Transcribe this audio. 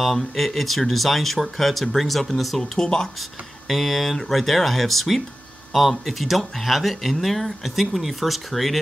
It's your design shortcuts. It brings open this little toolbox, and right there I have sweep. If you don't have it in there, I think when you first create it,